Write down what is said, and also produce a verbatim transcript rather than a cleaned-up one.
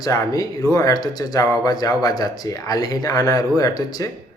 আমি, রু অর্থ হচ্ছে যাওয়া বা যাও বা যাচ্ছি। আলহিন আনা রু অর্থ হচ্ছে।